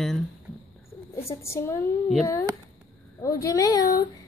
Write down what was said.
Is that the same one? Yep. No. OJ Mayo.